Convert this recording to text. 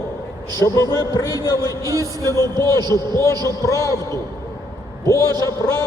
Щоб ви прийняли істину Божу, Божу правду. Божа правда.